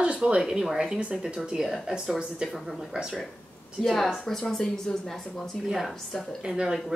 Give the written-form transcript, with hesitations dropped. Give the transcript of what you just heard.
Not just Chipotle, like anywhere. I think it's like the tortilla at stores is different from like restaurant tortillas. Yeah, restaurants, they use those massive ones so you can like stuff it. And they're like